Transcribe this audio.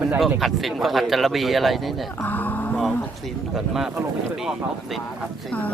พวกอัดสินพวกอัดจระบีอะไรนี่เนี่ย อ๋อ ส่วนมากพวกจระบีพวกสิน